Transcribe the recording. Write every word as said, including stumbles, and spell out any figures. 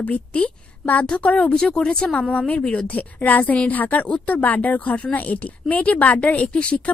বৃত্তি বাধ্য করার অভিযোগ উঠেছে মামা মামির বিরুদ্ধে। রাজধানী ঢাকার উত্তর বাড্ডার ঘটনা এটি। মেয়েটি বাড্ডার একটি শিক্ষা।